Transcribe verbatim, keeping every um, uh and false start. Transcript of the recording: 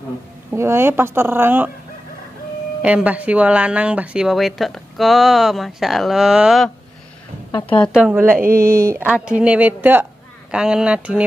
Yo ae pas terang kok. Eh, Mbah Siwa lanang, Mbah Siwa wedok teko, Masya Allah. Adoh-adoh goleki adine wedok, kangen adine.